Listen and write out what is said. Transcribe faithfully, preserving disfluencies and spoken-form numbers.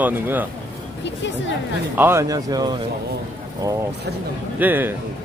나왔는구나. 비티에스를 아, 안녕하세요. 예. 어, 사진 예, 예.